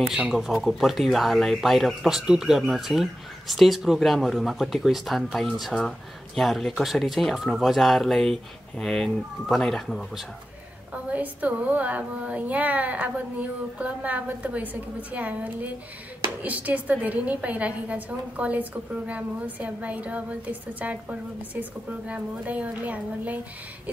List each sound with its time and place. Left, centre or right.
0.3 s speech: centre
10.9 s a woman's voice: centre